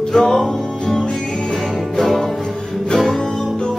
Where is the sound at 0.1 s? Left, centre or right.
Centre.